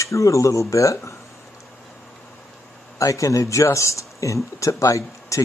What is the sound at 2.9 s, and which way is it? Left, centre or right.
Speech, left.